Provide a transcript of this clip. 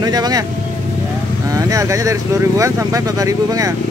Menunya Bang ya. Nah, ini harganya dari 10 ribuan sampai 14.000 Bang ya.